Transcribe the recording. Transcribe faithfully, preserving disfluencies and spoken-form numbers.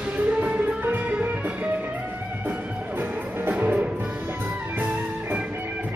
(no speech)